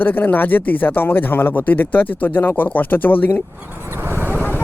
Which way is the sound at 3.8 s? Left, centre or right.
Right.